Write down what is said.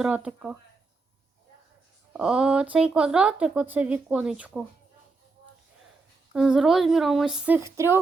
Квадратика. Цей квадратик, оце віконечко. З розміром ось цих трьох.